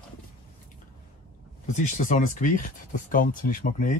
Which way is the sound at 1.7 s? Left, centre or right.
Left.